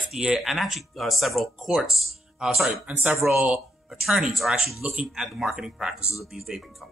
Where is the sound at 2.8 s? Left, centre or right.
Right.